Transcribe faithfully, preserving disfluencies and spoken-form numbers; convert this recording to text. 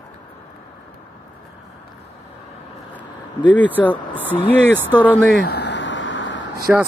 Дивіться, з цієї сторони. Зараз.